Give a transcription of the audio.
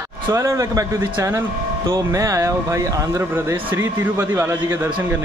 So hello, welcome back to the channel. तो मैं आया हूँ भाई आंध्र प्रदेश श्री तिरुपति बालाजी के दर्शन करने।